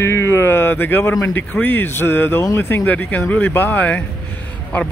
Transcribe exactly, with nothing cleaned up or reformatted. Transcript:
Uh, the government decrees, uh, the only thing that you can really buy are